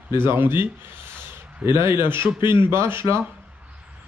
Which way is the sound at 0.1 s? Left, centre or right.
Right.